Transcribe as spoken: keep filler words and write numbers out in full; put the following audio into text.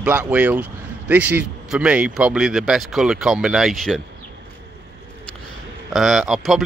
Black wheels. This is, for me, probably the best colour combination. Uh, I'll probably